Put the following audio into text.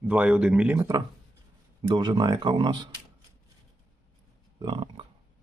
2,1 мм. Довжина яка у нас? Так.